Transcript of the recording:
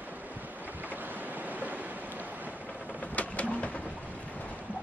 (no speech)